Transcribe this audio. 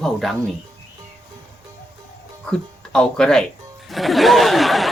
เว้าดังนี่ คือเอาก็ได้